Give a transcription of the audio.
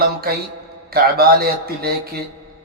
കൈ കഅബാലയത്തിലേക്ക്.